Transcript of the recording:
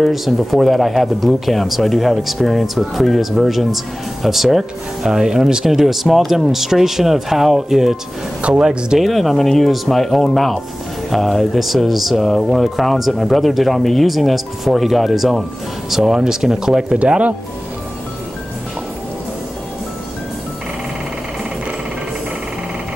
And before that I had the Bluecam, so I do have experience with previous versions of CEREC. And I'm just going to do a small demonstration of how it collects data, and I'm going to use my own mouth. This is one of the crowns that my brother did on me using this before he got his own. So I'm just going to collect the data.